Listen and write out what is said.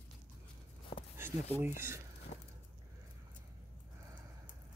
Snifflies.